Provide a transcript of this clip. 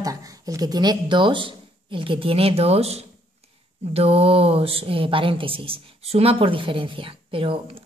El que tiene dos paréntesis. Suma por diferencia, pero